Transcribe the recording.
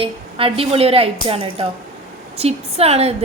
അടിപൊളി ഒരു ഐറ്റമാണ് കേട്ടോ. ചിപ്സാണ് ഇത്.